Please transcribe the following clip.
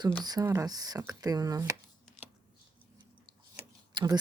Тут зараз активно.